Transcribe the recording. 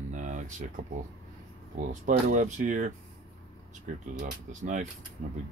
And like I said, a couple little spider webs here. Scrape those off with this knife. No big